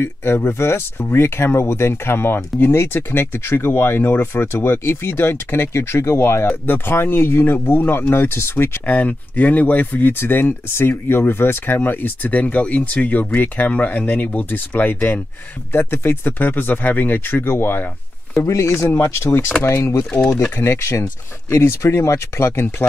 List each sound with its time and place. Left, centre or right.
0.0 s speech: left
6.5 s speech: left
8.8 s speech: left
15.7 s speech: left
18.4 s speech: left
20.1 s speech: centre
20.5 s speech: left